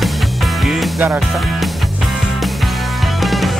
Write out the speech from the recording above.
Büyük garajda.